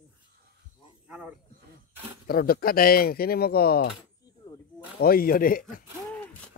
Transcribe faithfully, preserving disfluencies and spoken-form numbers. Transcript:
Terlalu dekat, Deng. Sini mau kok. Oh iya, Dek.